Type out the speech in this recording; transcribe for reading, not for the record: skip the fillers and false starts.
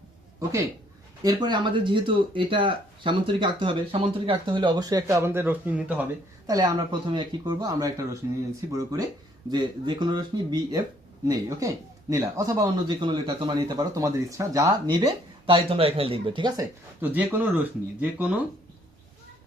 ওকে, এরপরে আমাদের যেহেতু এটা সামান্তরিক আঁকতে হবে, সামান্তরিক আঁকতে হলে অবশ্যই একটা আমাদের রশ্মি নিতে হবে। তাহলে আমরা প্রথমে কি করব, আমরা একটা রশ্মি নিয়ে নিচ্ছি বড় করে, যে যে কোনো রশ্মি BF নেই। ওকে, নিলা, অথবা অন্য যে কোনো লেটার তোমরা নিতে পারো, তোমাদের ইচ্ছা, যা নিবে তাই তোমরা এখানে লিখবে, ঠিক আছে? তো যে কোনো রশ্মি, যে কোনো